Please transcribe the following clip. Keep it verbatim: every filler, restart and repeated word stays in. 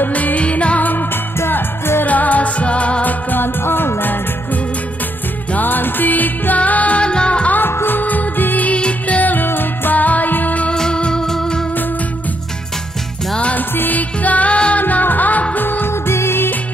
Berlinang tak terasakan olehku. Nantikanlah aku di Teluk Bayu. Nantikanlah aku di.